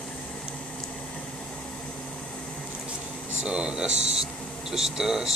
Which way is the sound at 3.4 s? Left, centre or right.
Right.